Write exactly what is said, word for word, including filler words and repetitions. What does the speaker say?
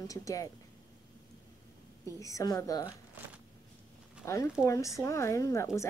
To get the some of the unformed slime that was